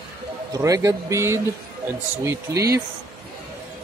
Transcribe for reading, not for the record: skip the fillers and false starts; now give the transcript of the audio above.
Dragon bean and sweet leaf.